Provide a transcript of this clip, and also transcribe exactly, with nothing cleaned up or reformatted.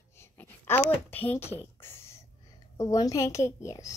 I want pancakes. One pancake, yes.